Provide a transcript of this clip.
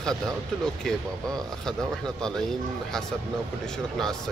اخذها، قلت له okay بابا، اخذها وإحنا طالعين حاسبنا وكل شيء، رحنا على.